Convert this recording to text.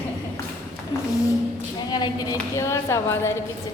ഞങ്ങളെങ്ങനെയൊക്കെയോ സമാധാനിപ്പിച്ചു.